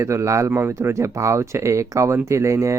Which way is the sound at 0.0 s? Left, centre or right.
Right.